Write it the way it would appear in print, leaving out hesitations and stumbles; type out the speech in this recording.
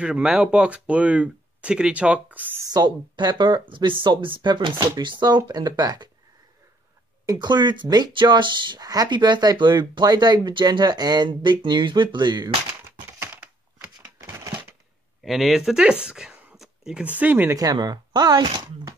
Mailbox Blue, Tickety Tock, Salt and Pepper, Miss Salt, Mrs. Pepper, and Slippery Slope, and the back. Includes Meet Josh, Happy Birthday Blue, Playdate Magenta, and Big News with Blue. And here's the disc. You can see me in the camera. Hi!